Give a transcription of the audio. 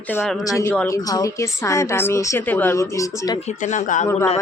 পারবো না, জল খাও। ঝিলিকের স্নানটা আমি এসে খেতে পারবো, বিস্কুটটা খেতে না গা। বাবা।